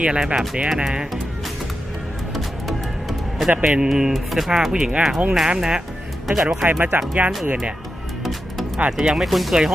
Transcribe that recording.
อะไรแบบนี้นะ ก็จะเป็นเสื้อผ้าผู้หญิงอ่ะห้องน้ำนะฮะถ้าเกิดว่าใครมาจากย่านอื่นเนี่ย อาจจะยังไม่คุ้นเคย